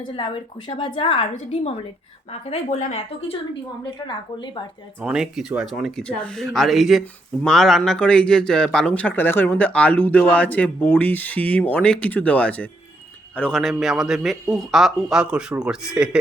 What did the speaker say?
হচ্ছে লাউয়ের খোসা ভাজা আর হচ্ছে ডিম অমলেট। মাকে তাই বললাম এত কিছু তুমি ডিম অমলেটটা না করলেই পারতে। অনেক কিছু আছে, অনেক কিছু। আর এই যে মা রান্না করে এই যে পালং শাকটা দেখো, এর মধ্যে আলু দেওয়া আছে, বড়ি, শিম, অনেক কিছু দেওয়া আছে। আর ওখানে মেয়ে, আমাদের মেয়ে উহ আ উ আ করে শুরু করছে।